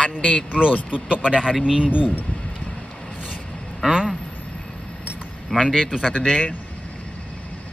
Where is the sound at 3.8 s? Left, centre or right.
Centre.